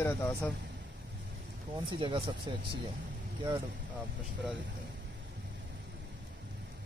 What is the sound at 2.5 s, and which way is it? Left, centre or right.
Speech, centre.